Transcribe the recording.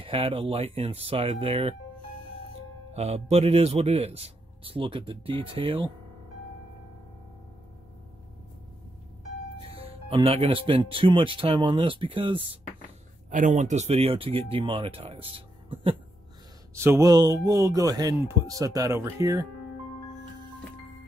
Had a light inside there, but it is what it is. Let's look at the detail. I'm not going to spend too much time on this because I don't want this video to get demonetized. So we'll go ahead and set that over here.